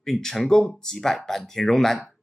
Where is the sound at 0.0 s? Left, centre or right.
Centre.